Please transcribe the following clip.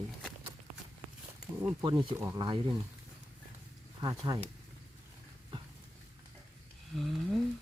โอ้ย ปนนี่สิออกหลายอยู่เด้นี่ ถ้าใช่